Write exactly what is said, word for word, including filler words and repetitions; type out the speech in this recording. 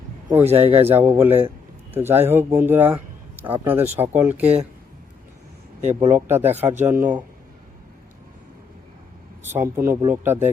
ওই জায়গায় যাব বলে। তো যাই হোক বন্ধুরা, আপনাদের সকলকে এই ব্লগটা দেখার জন্য সম্পূর্ণ ব্লগটা দেখ।